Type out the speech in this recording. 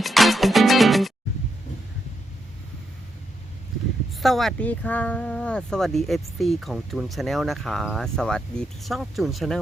สวัสดีค่ะ สวัสดี FC ของจูน Channel นะคะ สวัสดีที่ช่องจูน Channel.